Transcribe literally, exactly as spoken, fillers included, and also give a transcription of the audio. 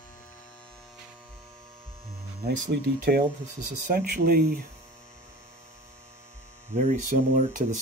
Nicely detailed. This is essentially very similar to the